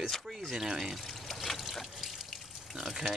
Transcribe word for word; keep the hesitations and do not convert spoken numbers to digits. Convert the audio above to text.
It's freezing out here. Okay.